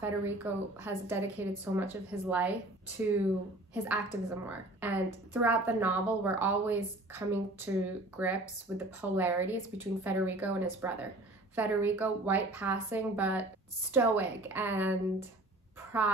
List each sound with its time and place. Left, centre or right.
0.0 s a woman's voice: centre
3.7 s a woman's voice: centre